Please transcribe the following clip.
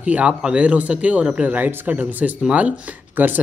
कि आप अवेयर हो सके और अपने राइट्स का ढंग से इस्तेमाल कर सकें।